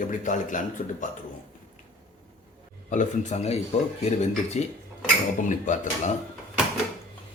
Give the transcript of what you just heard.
எப்படி தாளிக்கலாம்னு சொல்லிட்டு பார்த்துருவோம். ஹலோ ஃப்ரெண்ட்ஸ், வாங்க இப்போ கீரை வெந்துருச்சு. ஓப்பன் பண்ணி பார்த்துடலாம்.